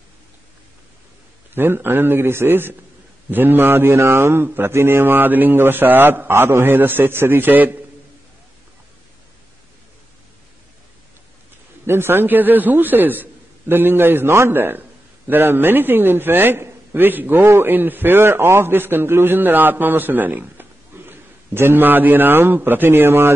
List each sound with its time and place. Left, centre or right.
1.5 s speech: right
3.9 s speech: right
11.8 s speech: right
17.4 s a man's voice: right
17.6 s a man's voice: right